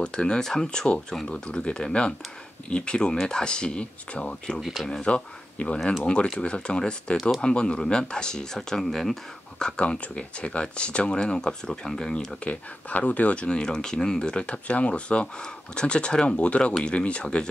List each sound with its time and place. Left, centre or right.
0.0 s speech: centre
4.6 s speech: centre
5.0 s speech: left
7.2 s speech: centre
7.4 s speech: centre
12.4 s speech: left